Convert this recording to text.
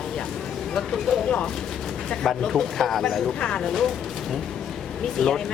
อะรถตุ๊กๆเหรอจะขั บรรทุกถ่านเหรอลูก บรรทุกถ่านเหรอลูก มีสีอะไรไหม